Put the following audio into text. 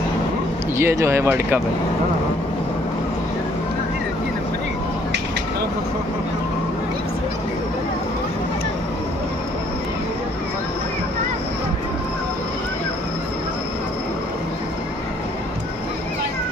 ये जो है वर्ल्ड कप है।